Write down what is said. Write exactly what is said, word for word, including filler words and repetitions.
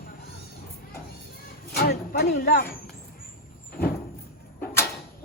Ay, paano yung lock?